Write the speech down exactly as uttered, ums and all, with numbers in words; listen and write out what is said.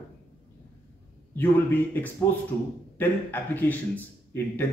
You will be exposed to ten applications in ten.